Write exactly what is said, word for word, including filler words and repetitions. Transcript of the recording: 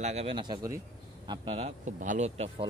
লাগাবেন, আশা করি আপনারা খুব ভালো একটা ফল।